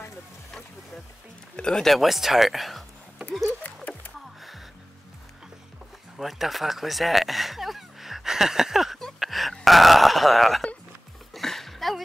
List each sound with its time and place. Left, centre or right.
1.6 s speech: centre
3.6 s music: left
6.1 s a sound: centre